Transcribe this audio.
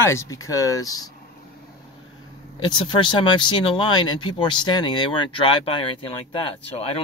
Because it's the first time I've seen a line and people were standing. They weren't drive-by or anything like that. So I don't